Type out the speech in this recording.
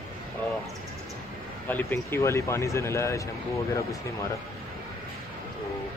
खाली पिंकी वाली पानी से नहलाया, शैम्पू वगैरह कुछ नहीं मारा। तो।